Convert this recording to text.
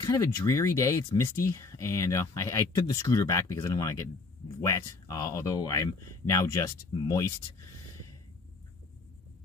Kind of a dreary day. It's misty, and I took the scooter back because I didn't want to get wet, although I'm now just moist.